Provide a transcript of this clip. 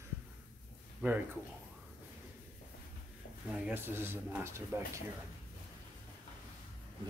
Very cool. And I guess this is the master back here.